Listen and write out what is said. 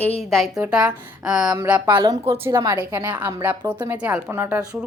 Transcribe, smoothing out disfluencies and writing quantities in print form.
এই দায়িত্বটা আমরা পালন করছিলাম। আর এখানে আমরা প্রথমে যে আলপনাটা শুরু।